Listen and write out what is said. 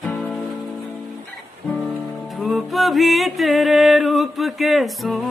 धूप भी तेरे रूप के।